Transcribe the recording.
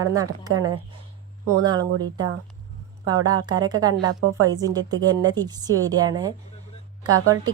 നടക്കുകയാണ് മൂന്നാളും കൂടിയിട്ടാ. അപ്പോൾ അവിടെ ആൾക്കാരൊക്കെ കണ്ടപ്പോൾ ഫൈസിന്റെ അടുത്തേക്ക് തന്നെ തിരിച്ച് വരികയാണ്. കാക്ക.